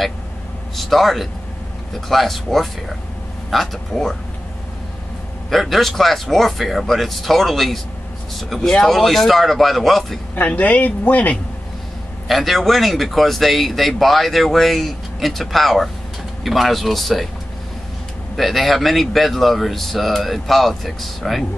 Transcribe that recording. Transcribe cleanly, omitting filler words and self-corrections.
Started the class warfare, not the poor. There's class warfare, but it was totally started by the wealthy. And they winning. And they're winning because they buy their way into power, you might as well say. They have many bed lovers in politics, right?